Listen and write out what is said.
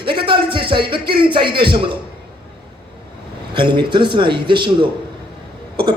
ఎగతాళి చేశాయి, వెక్కిరించాయి ఈ దేశంలో. కానీ మీకు తెలిసిన ఈ దేశంలో ఒక